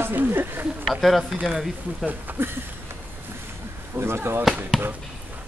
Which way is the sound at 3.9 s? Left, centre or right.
Right.